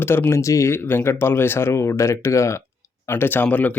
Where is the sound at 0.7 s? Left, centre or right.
Left.